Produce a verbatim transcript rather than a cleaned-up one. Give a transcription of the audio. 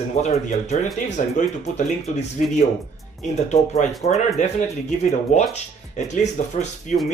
And what are the alternatives. I'm going to put a link to this video in the top right corner. Definitely give it a watch, at least the first few minutes.